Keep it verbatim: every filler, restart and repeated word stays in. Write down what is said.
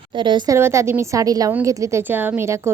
तर सर्वात आधी मी साडी लावून घेतली, त्याच्या मिऱ्या.